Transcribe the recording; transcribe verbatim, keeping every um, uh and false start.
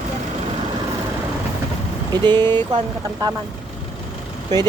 Hindi kuan katamtaman. Pwede.